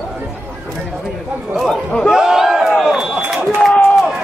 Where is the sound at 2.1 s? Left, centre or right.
Centre.